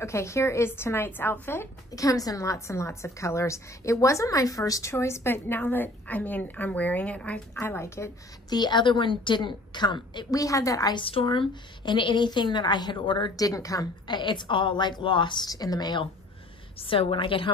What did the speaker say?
Okay, here is tonight's outfit. It comes in lots and lots of colors. It wasn't my first choice, but now that, I mean, I'm wearing it, I like it. The other one didn't come. We had that ice storm, and anything that I had ordered didn't come. It's all like lost in the mail. So when I get home,